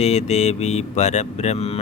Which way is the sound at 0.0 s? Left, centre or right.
Left.